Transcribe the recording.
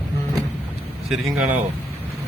ശരിക്കും കാണാവോ?